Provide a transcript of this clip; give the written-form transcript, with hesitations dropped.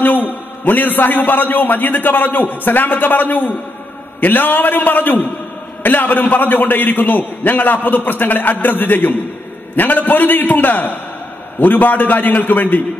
പറഞ്ഞു, മുനീർ സാഹിബ് പറഞ്ഞു, മജീദ് പറഞ്ഞു, സലാമൊക്കെ പറഞ്ഞു, എല്ലാവരും പറഞ്ഞു, എല്ലാവരും പറഞ്ഞുകൊണ്ടേയിരിക്കുന്നു. ഞങ്ങൾ ആ പൊതുപ്രശ്നങ്ങളെ അഡ്രസ് ചെയ്യും. ഞങ്ങൾ പൊരുതിയിട്ടുണ്ട് ഒരുപാട് കാര്യങ്ങൾക്ക് വേണ്ടി.